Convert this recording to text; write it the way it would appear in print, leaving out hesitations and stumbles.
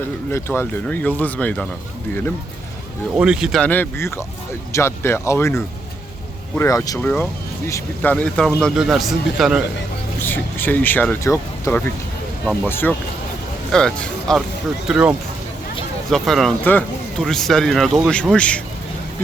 L'Etoile deniyor. Yıldız Meydanı diyelim. 12 tane büyük cadde, avenue buraya açılıyor. Hiç bir tane etrafından dönersin, bir tane şey işareti yok. Trafik lambası yok. Evet, Arc de Triomphe Zafer Anıtı. Turistler yine doluşmuş.